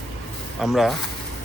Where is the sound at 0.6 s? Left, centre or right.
Centre.